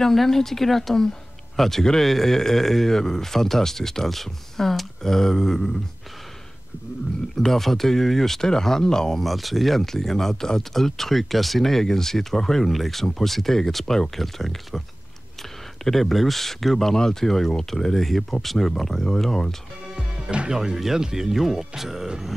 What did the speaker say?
Om den? Hur tycker du att de? Jag tycker det är fantastiskt alltså. Därför att det är ju just det det handlar om alltså egentligen. Att uttrycka sin egen situation liksom på sitt eget språk helt enkelt. Va? Det är det bluesgubbarna alltid har gjort och det är det hiphop-snubbarna gör idag alltså. Jag har ju egentligen gjort.